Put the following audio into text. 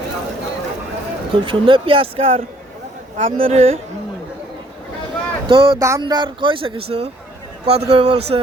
খুব সুন্দর পেঁয়াজ কার আপনার? তো দামটার কইছে কিছু, কত করে বলছে?